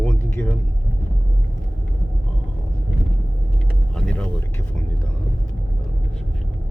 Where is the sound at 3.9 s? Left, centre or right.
Centre.